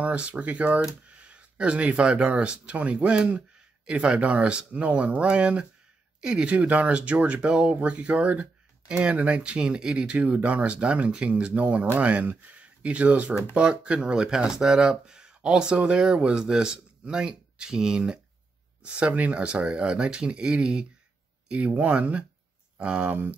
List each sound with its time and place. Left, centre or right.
0.0 s speech: right
10.1 s speech: right
13.3 s speech: left
13.6 s speech: right